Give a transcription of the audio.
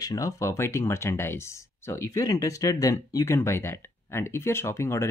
Of fighting merchandise. So if you're interested, then you can buy that. And if your shopping order